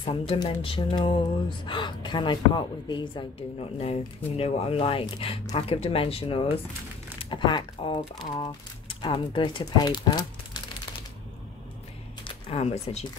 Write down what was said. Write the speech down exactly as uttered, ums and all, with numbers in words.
Some dimensionals. Can I part with these? I do not know. You know what I'm like. Pack of dimensionals. A pack of our um, glitter paper. Um, it's actually